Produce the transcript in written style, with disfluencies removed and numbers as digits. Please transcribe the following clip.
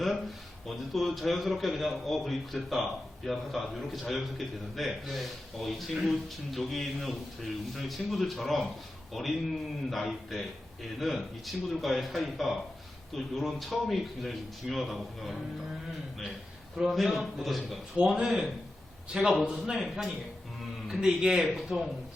이제 또 자연스럽게 그냥 그래, 그랬다, 미안하다 이렇게 자연스럽게 되는데 이 친구 지금 여기 있는 저희 웅성이 친구들처럼 어린 나이 때에는 이 친구들과의 사이가 또 이런 처음이 굉장히 좀 중요하다고 생각을 합니다. 네. 그러면 선생님은 어떠신가요? 저는 제가 먼저 손 내미는 편이에요. 근데 이게 보통.